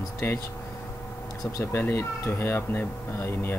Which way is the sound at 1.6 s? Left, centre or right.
Left.